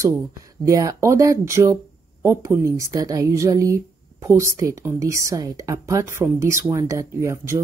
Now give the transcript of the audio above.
So there are other job openings that are usually posted on this site apart from this one that you have just.